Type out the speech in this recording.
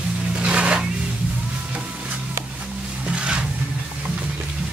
(no speech)